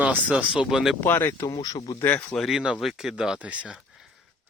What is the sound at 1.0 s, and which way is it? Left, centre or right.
Speech, left.